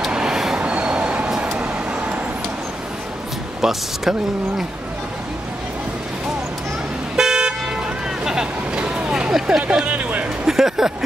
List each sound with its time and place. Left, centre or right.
0.1 s train: centre
0.6 s train: right
1.4 s vehicle: right
3.6 s speech: centre
7.2 s car: centre
8.2 s vehicle: centre
9.6 s speech: right
10.4 s a sound: centre